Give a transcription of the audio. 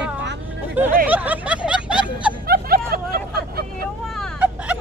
เฮ้ย ผัดซีอิ๊วอ่ะ